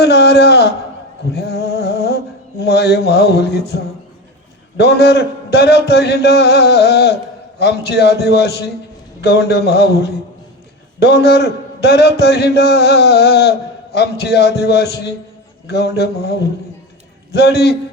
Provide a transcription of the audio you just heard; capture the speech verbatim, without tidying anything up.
नाऱ्या कुण्या माय माऊलीचा डोंगर दऱ्यात हिंड आमची आदिवासी गौंड माऊली. डोंगर दऱ्यात हिंड आमची आदिवासी गौंड माऊली. जडी.